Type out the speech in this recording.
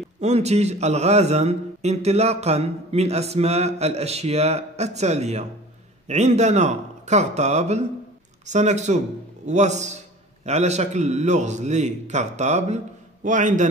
أنتج ألغازا انطلاقا من أسماء الأشياء التالية. عندنا cartable، سنكتب وصف على شكل لغز ل cartable، وعندنا.